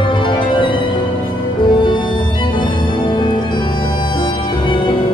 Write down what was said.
(no speech)